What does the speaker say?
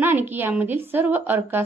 आणखी यामधील सर्व अर्क.